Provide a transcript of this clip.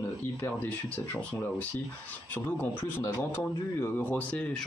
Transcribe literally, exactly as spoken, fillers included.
Hyper déçu de cette chanson-là aussi. Surtout qu'en plus, on avait entendu euh, Rosé.